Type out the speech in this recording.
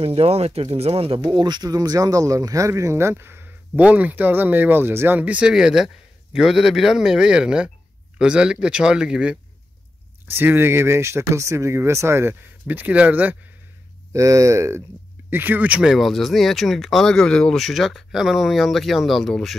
Devam ettirdiğim zaman da bu oluşturduğumuz yan dalların her birinden bol miktarda meyve alacağız. Yani bir seviyede gövdede birer meyve yerine özellikle Charlie gibi, sivri gibi, işte kıl sivri gibi vesaire bitkilerde 2-3 meyve alacağız. Niye? Çünkü ana gövdede oluşacak. Hemen onun yanındaki yan dalda oluşacak.